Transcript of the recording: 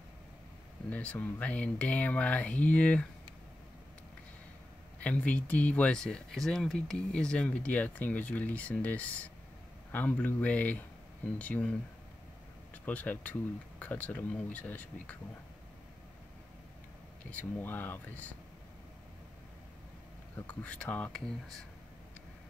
And there's some Van Damme right here. MVD, what is it? Is it MVD? Is MVD, I think, is releasing this on Blu-ray in June. It's supposed to have two cuts of the movie, so that should be cool. Get some more Elvis. Look who's talking.